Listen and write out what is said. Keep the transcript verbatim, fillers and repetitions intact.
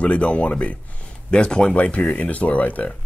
Really don't want to be. That's point blank period in the story right there.